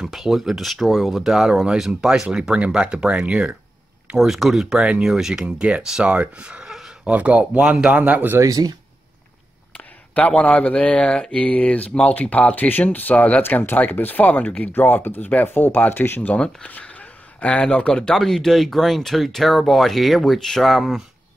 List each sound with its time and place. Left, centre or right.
0.0 s speech: centre
4.2 s speech: centre
6.1 s speech: right
8.4 s speech: right
9.8 s speech: left
13.4 s speech: left
14.7 s speech: left; by 21.0 s centre